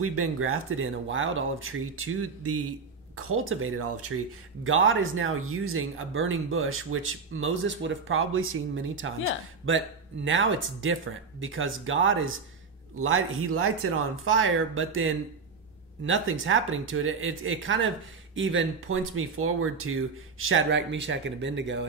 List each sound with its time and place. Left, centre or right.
0.0 s speech: right